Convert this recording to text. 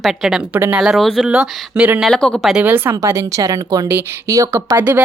పెట్టడం. ఇప్పుడు నెల రోజుల్లో మీరు నెలకు ఒక 10,000 సంపాదించారనుకోండి, ఈ యొక్క 10,000.